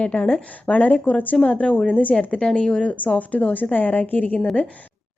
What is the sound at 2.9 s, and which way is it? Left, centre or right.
A woman's voice, left.